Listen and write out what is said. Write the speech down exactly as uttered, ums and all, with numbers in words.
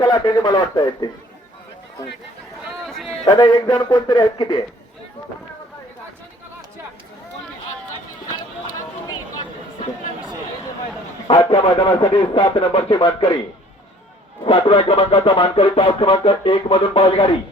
लाटेचे मला वाटतंय ते. त्यांना एक जण कोणतरी आहेत किती आहे? आजच्या मैदानासाठी सात नंबरची मानकरी, सातव्या क्रमांकाचा मानकरी, तास क्रमांक एक मधून पळेल गाडी.